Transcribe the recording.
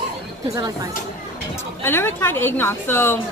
Because I like spice. I never tried eggnog, so.